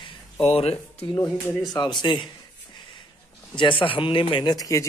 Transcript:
और तीनों ही मेरे हिसाब से जैसा हमने मेहनत की।